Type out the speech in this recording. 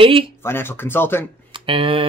Financial consultant. And